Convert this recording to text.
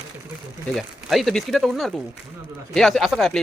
हे घ्या. आई, इथं बिस्किट तोडणार तू. हे असं असं काय प्लेन.